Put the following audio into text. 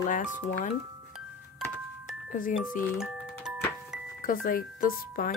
Last one, as you can see, because like the spine.